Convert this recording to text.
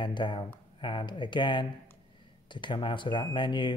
Down. And again, to come out of that menu,